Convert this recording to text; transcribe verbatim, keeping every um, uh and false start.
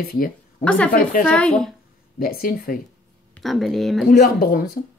Filles. On ne dit pas Oh, ça fait le prix à chaque feuille. fois. Ben, c'est une feuille. Ah, ben, les Couleur bronze.